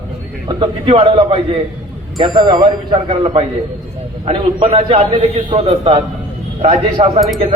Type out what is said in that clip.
पण तो किती वाढवला पाहिजे याचा व्यवहार विचार करायला पाहिजे. आणि उत्पन्नाचे अन्य देखील स्रोत असतात. राज्य शासनाने केंद्र.